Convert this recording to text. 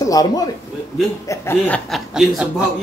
A lot of money. Yeah. It's about.